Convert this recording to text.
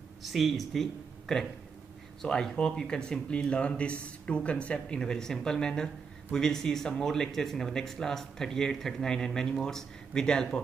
C is the correct. So I hope you can simply learn these two concepts in a very simple manner. We will see some more lectures in our next class, 38, 39 and many more with the help of